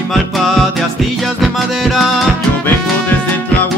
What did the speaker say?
Chimalpa de astillas de madera. Yo vengo desde Tláhuac.